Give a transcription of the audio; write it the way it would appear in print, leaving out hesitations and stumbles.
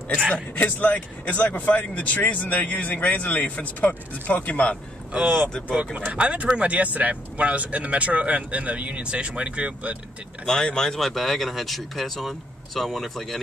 It's like we're fighting the trees and they're using Razor Leaf and it's Pokemon. Oh, Pokemon. I meant to bring my DS today when I was in the metro and in the Union Station waiting for you, but mine's in my bag and I had Street Pass on, so I wonder if like any.